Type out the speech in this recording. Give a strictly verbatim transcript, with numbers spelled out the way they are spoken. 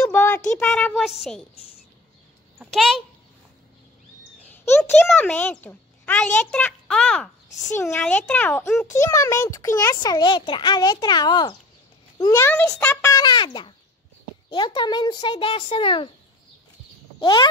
Boa aqui para vocês, ok? Em que momento a letra O, sim, a letra O, em que momento que essa letra, a letra O, não está parada? Eu também não sei dessa, não. Eu